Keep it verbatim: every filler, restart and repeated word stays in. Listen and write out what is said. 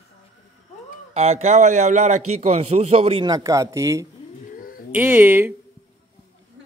Acaba de hablar aquí con su sobrina Katy y...